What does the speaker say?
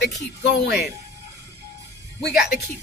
To keep going. We got to keep